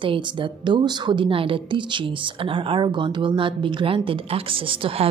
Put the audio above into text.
States that those who deny the teachings and are arrogant will not be granted access to heaven.